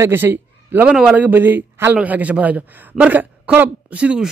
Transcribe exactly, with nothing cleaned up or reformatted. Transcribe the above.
Gashay labana waa laga badiyey, halna waxay gashay baraajo. Marka Klopp sida uu.